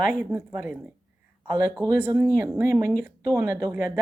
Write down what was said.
Лагідні тварини. Але коли за ними ніхто не доглядає,